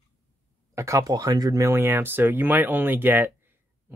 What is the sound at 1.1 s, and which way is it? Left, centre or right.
Speech, right.